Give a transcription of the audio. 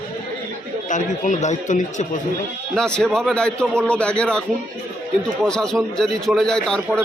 তার কি কোনো দায়িত্ব নিচ্ছে প্রশাসন? না, সেভাবে দায়িত্ব বললো ব্যাগে রাখুন, কিন্তু প্রশাসন যদি চলে যায় তারপরে।